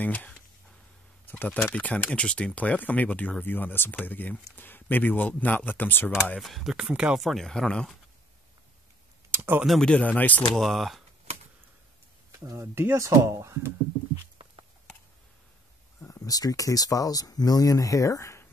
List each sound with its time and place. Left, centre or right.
0.0 s speech: left
6.4 s speech: centre
6.9 s speech: centre
7.2 s speech: centre
9.3 s a sound: right
9.8 s speech: centre
10.0 s speech: left
10.5 s speech: centre
12.7 s speech: right
13.0 s speech: right
16.2 s speech: left